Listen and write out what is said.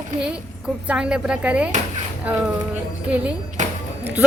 ही खूप चांगल्या प्रकारे केली. तुझं.